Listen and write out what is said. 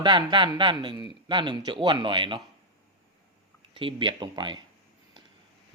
ด้านหนึ่งจะอ้วนหน่อยเนาะ ที่เบียดลงไป